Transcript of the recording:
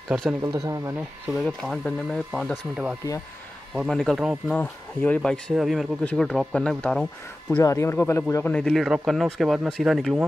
घर से निकलते समय मैंने सुबह के 5 बजने में 5-10 मिनट बाकी हैं और मैं निकल रहा हूँ अपना ये वाली बाइक से। अभी मेरे को किसी को ड्रॉप करना है, बता रहा हूँ। पूजा आ रही है मेरे को, पहले पूजा को नई दिल्ली ड्रॉप करना है, उसके बाद मैं सीधा निकलूँगा।